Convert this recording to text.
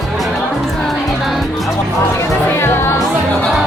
감사합니다. 맛있게 드세요.